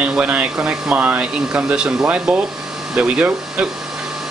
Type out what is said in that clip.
And when I connect my incandescent light bulb, there we go. Oh.